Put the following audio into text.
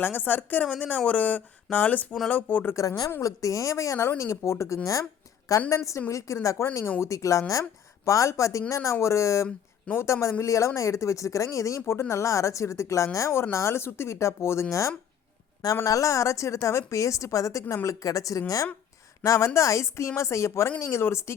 சர்க்கரை வந்து நான் ஒரு 4 ஸ்பூன் அளவு போட்டிருக்கிறேங்க. உங்களுக்கு தேவையான அளவு நீங்கள் போட்டுக்குங்க. கண்டென்ஸ்டு மில்க் இருந்தால் கூட நீங்கள் ஊற்றிக்கலாங்க. பால் பார்த்திங்கன்னா நான் ஒரு 150 மில்லி அளவு நான் எடுத்து வச்சுருக்கிறேங்க. இதையும் போட்டு நல்லா அரைச்சி எடுத்துக்கலாங்க. ஒரு 4 சுற்று விட்டால் போதுங்க. நம்ம நல்லா அரைச்சி எடுத்தாவே பேஸ்ட்டு பதத்துக்கு நம்மளுக்கு கிடச்சிருங்க. நான் வந்து ஐஸ்கிரீமாக செய்ய போகிறேங்க. நீங்கள் இதில் ஒரு ஸ்டிக்